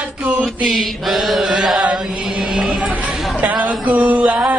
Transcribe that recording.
Aku ti berani. Aku.